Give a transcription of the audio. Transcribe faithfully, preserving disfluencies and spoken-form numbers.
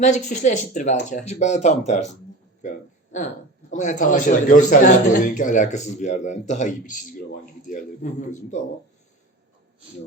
Magic Fish'le eşittir belki. İşte ben de tam tersi. Yani. Ha. Ama yani tamamen şeyden, Olabilir. görselden dolayı benimki alakasız bir yerden. Yani daha iyi bir çizgi roman gibi diğerleri benim Hı hı. gözümde ama.